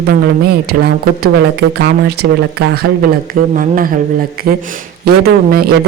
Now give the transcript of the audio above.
தீபங்களுமே ஏற்றலாம். குத்து விளக்கு, காமாட்சி விளக்கு, அகல் விளக்கு, மண்ணகல் விளக்கு எதுவுமே எது.